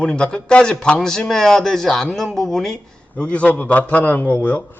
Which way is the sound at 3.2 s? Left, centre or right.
Left.